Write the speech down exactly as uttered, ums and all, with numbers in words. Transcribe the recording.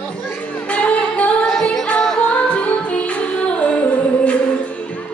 There ain't nothing I won't do for you.